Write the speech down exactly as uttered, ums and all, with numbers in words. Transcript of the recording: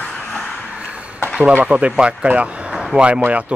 Tuleva kotipaikka ja vaimo ja.